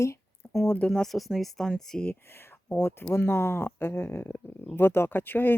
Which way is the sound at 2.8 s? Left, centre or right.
Left.